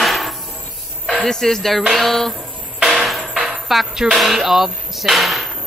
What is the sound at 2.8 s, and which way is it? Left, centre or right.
Music, centre.